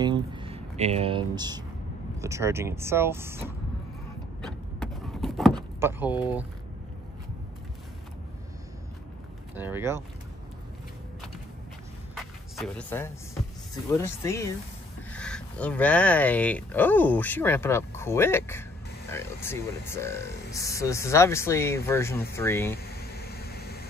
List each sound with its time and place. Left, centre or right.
0.0 s a sound: centre
2.1 s speech: centre
4.4 s vehicle: centre
5.5 s door: centre
9.6 s speech: centre
12.2 s speech: centre
22.8 s a sound: left